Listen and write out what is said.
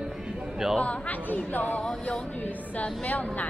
有。哦，它一楼有女生，没有男。